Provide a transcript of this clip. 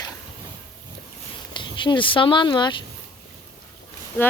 Şimdi saman var.